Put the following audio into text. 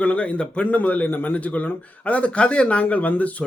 இந்த பெண்ணு முதல்ல என்ன மன்னிச்சு கொள்ளணும். அதாவது கதையை நாங்கள் வந்து.